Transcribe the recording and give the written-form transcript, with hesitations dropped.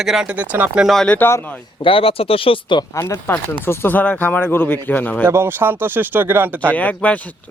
Guarantee দিচ্ছেন আপনি 9 litre. গায়ে বাচ্চা তো সুস্থ, 100% সুস্থ ছাড়া খামারে গরু বিক্রি হয় না ভাই। এবং শান্তশিষ্ট গ্যারান্টি থাকবে। একবার।